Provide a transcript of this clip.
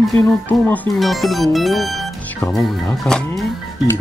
形のトーマスになってるぞ。しかも中にい